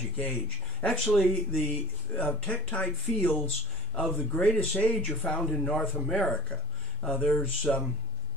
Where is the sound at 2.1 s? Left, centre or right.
Left.